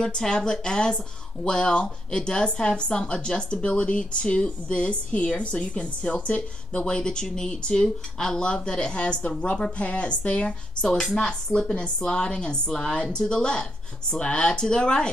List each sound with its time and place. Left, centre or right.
0.0 s a woman's voice: centre; by 6.9 s left
6.9 s a woman's voice: centre
10.8 s a woman's voice: centre